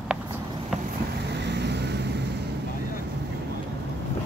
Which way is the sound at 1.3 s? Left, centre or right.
Right.